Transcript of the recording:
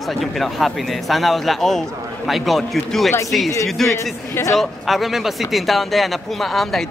Started jumping out happiness, and I was like, oh my God, you do exist, you do exist. Yeah. So I remember sitting down there and I put my arm like